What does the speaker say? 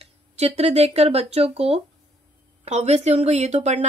चित्र देखकर बच्चों को ऑब्वियसली उनको ये तो पढ़ना।